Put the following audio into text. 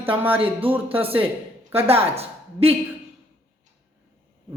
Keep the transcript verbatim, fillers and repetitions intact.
તમારી દૂર થશે કદાચ બીક.